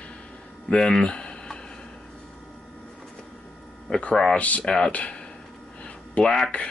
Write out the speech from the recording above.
Then across at black.